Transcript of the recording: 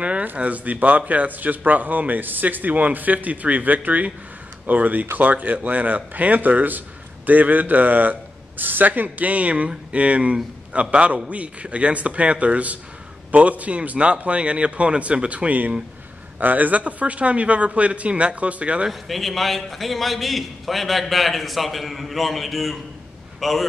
As the Bobcats just brought home a 61-53 victory over the Clark Atlanta Panthers. David, second game in about a week against the Panthers. Both teams not playing any opponents in between. Is that the first time you've ever played a team that close together? I think it might be. Playing back-to-back isn't something we normally do, but we